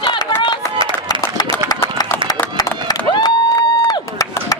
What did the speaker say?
Job, girls! Woo!